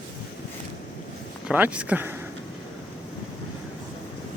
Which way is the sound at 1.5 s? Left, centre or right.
Centre.